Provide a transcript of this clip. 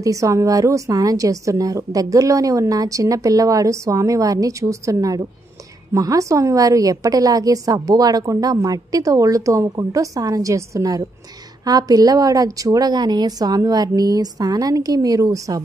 స్వామివారు స్నానం చేస్తున్నారు. దగ్గరలోనే ఉన్న చిన్న పిల్లవాడు స్వామివారిని చూస్తున్నాడు. మహాస్వామివారు ఎప్పటిలాగే సబ్బు వాడకుండా మట్టితో ఒళ్ళు తోముకుంటూ స్నానం చేస్తున్నారు. ఆ పిల్లవాడు అది చూడగానే స్వామివారిని, స్నానానికి మీరు సబ్బు